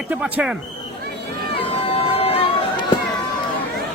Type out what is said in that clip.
দেখতে পাচ্ছেন।